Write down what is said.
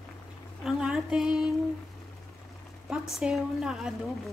Ang ating paksiw na adobo.